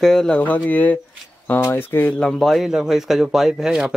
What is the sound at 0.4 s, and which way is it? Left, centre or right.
Speech, left.